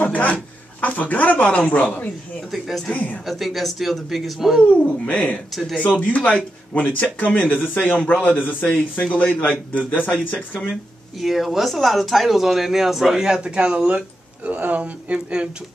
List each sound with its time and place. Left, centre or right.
0.0 s speech: left
3.3 s speech: centre
4.6 s speech: left
11.1 s speech: centre; by 13.8 s right
13.8 s speech: right